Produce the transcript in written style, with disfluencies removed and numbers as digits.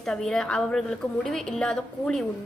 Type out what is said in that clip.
தவிர அவர்களுக்கு முடிவு இல்லாத கூலி உண்டு.